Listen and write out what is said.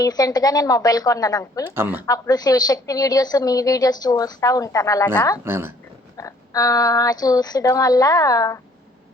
Recent గా నేను mobile కొన్నాను అంకుల్. అమ్మ. అప్పుడు శివశక్తి వీడియోస్, మీ వీడియోస్ చూస్తా ఉంటాను అలాగా. నాన్న. చూసడం వల్ల.